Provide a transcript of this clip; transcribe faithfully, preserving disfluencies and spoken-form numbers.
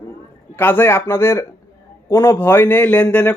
কাজে আপনাদের কোনো ভয় নেই, লেনদেনে।